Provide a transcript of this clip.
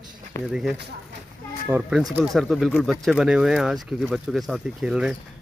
ये देखिए, और प्रिंसिपल सर तो बिल्कुल बच्चे बने हुए हैं आज, क्योंकि बच्चों के साथ ही खेल रहे हैं।